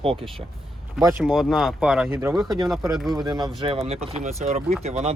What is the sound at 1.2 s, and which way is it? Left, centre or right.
Speech, centre.